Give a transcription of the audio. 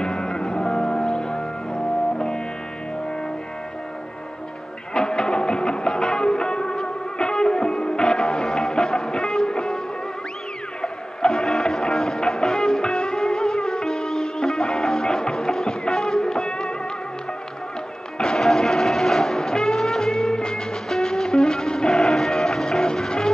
(no speech)